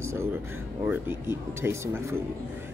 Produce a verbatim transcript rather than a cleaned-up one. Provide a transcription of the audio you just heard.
Soda or eating, tasting my food.